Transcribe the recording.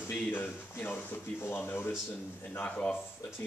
Be to, you know, to put people on notice and knock off a team.